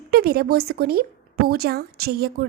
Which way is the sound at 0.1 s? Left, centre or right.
Right.